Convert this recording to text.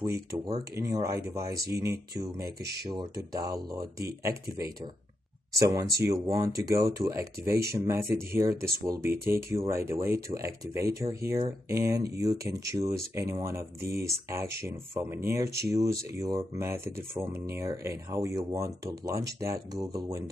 Tweak to work in your iDevice, you need to make sure to download the activator. So once you want to go to activation method here, this will be take you right away to activator here, and you can choose any one of these action from near. Choose your method from near and how you want to launch that Google window.